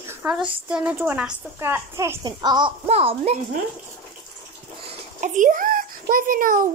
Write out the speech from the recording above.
I'm just gonna do an astro testing. Oh, Mom. If you live in a